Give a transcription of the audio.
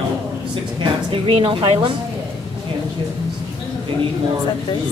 The renal hilum. Is that this?